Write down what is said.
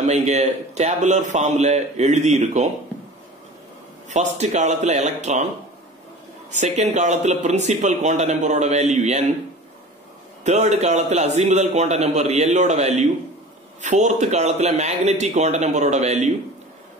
நம்ம இங்க டேபுலர் ஃபார்ம்ல எழுதி இருக்கோம். ஃபர்ஸ்ட் காலத்துல எலக்ட்ரான், செகண்ட் காலத்துல பிரின்சிபல் குவாண்டம் நம்பரோட வேல்யூ n, third காலத்துல azimuthal quantum number எல்லோட value, fourth காலத்துல மேக்னெட்டிக் குவாண்டம் நம்பரோட வேல்யூ.